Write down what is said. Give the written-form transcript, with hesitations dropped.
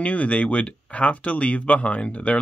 Knew they would have to leave behind their